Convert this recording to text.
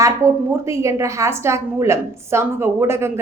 Airport மூர்த்தி என்ற hashtag மூலம் சமூக ஊடகங்கள்.